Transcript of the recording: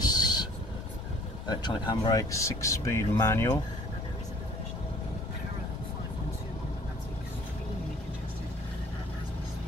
Electronic handbrake, 6-speed manual.